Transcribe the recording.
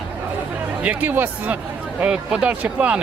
Які у вас подальші плани?